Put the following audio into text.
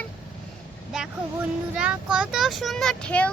দেখো বন্ধুরা, কত সুন্দর ঢেউ।